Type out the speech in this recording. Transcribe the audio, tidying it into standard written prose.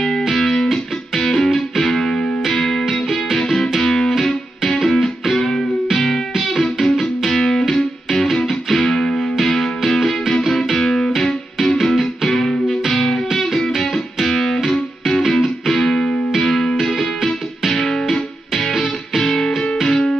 (no speech)